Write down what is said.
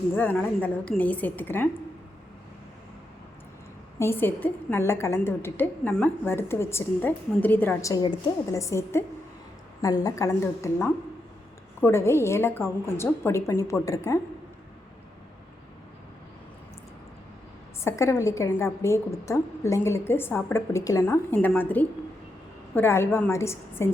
இருந்தது, அதனால் இந்த அளவுக்கு நெய் சேர்த்துக்கிறேன். நெய் சேர்த்து நல்லா கலந்து விட்டுட்டு நம்ம வறுத்து வச்சுருந்த முந்திரி திராட்சை எடுத்து அதில் சேர்த்து நல்லா கலந்து விட்டுடலாம். கூடவே ஏலக்காவும் கொஞ்சம் பொடி பண்ணி போட்டிருக்கேன். சக்கரவள்ளி கிழங்கு அப்படியே கொடுத்தா பிள்ளைங்களுக்கு சாப்பிட பிடிக்கலன்னா இந்த மாதிரி ஒரு அல்வா மாதிரி செஞ்சு.